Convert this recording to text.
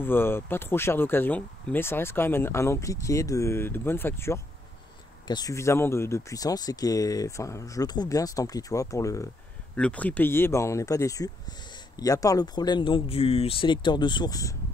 Pas trop cher d'occasion, mais ça reste quand même un ampli qui est de bonne facture, qui a suffisamment de puissance et qui est, enfin, je le trouve bien cet ampli, tu vois, pour le prix payé, ben, on n'est pas déçu. Il y a part le problème donc du sélecteur de source.